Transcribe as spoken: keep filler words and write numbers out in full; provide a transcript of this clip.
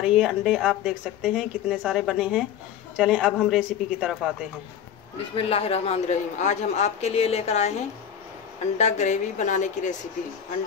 ये अंडे आप देख सकते हैं कितने सारे बने हैं। चलें अब हम रेसिपी की तरफ आते हैं। बिस्मिल्लाहिर्रहमानिर्रहीम। आज हम आपके लिए लेकर आए हैं अंडा ग्रेवी बनाने की रेसिपी।